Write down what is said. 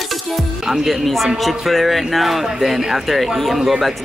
I'm getting me some Chick-fil-A right now. Then after I eat, I'm gonna go back to